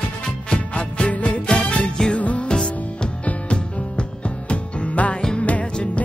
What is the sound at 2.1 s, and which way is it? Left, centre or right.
Music, left.